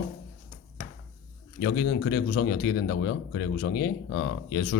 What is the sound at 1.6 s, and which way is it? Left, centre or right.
A man's voice, left.